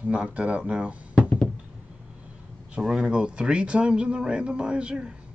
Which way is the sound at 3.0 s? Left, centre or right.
Centre.